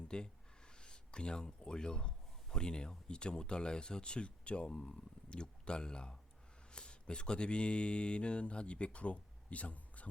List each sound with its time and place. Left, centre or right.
0.1 s a man's voice: left